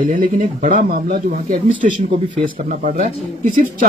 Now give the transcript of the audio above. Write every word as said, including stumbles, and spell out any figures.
लेकिन एक बड़ा मामला जो वहां के एडमिनिस्ट्रेशन को भी फेस करना पड़ रहा है कि सिर्फ।